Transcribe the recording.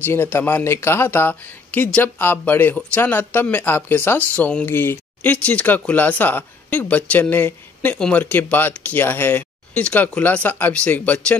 ज़ीनत अमान ने कहा था कि जब आप बड़े हो जाना तब मैं आपके साथ सोऊंगी। इस चीज़ का खुलासा अभिषेक बच्चन ने उम्र के बाद किया है। इस चीज़ का खुलासा अभिषेक बच्चन।